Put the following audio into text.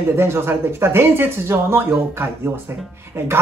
で伝承されてきた伝説上の妖怪、妖精。